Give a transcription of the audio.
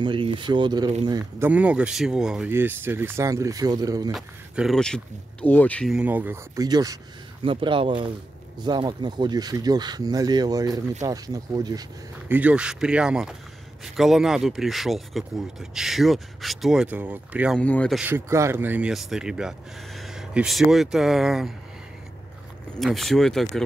Марии Федоровны. Да много всего есть, Александры Федоровны. Короче, очень много. Идешь направо, замок находишь, идешь налево, Эрмитаж находишь, идешь прямо, в колоннаду пришел в какую-то. Чё, что это? Вот прям, ну это шикарное место, ребят. И все это,